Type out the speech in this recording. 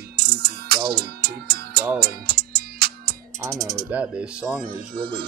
Keep it going, keep it going. I know that this song is really